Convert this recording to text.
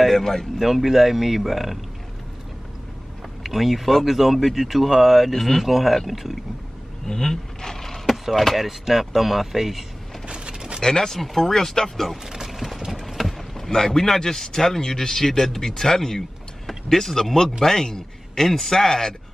That life. Don't be like me, bro. When you focus on bitches too hard, this is gonna happen to you. So I got it stamped on my face. And that's some for real stuff, though. Like, we not just telling you this shit that to be telling you. This is a mukbang inside.